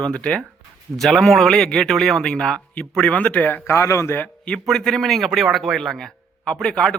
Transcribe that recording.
வந்துட்டு ஜலமூல வழியாக கேட்டு வழியாக வந்தீங்கன்னா இப்படி வந்துட்டு காரில் வந்து இப்படி திரும்பி நீங்கள் அப்படியே வடக்கு போயிடலாங்க. அப்படியே காட்டு.